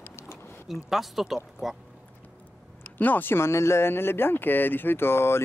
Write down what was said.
Impasto top qua. No, sì, ma nelle bianche di solito.